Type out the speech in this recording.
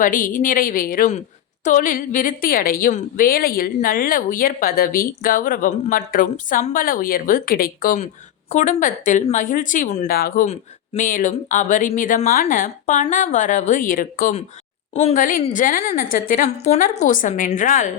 படி நிறைவேறும். தொழில் விருத்தியடையும். வேலையில் நல்ல உயர் பதவி, கௌரவம் மற்றும் சம்பள உயர்வு கிடைக்கும். குடும்பத்தில் மகிழ்ச்சி உண்டாகும். மேலும் அபரிமிதமான பண வரவு இருக்கும். உங்களின் ஜனன நட்சத்திரம் புனர்பூசம் என்றால்.